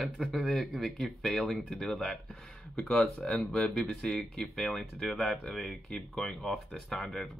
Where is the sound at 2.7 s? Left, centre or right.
Left.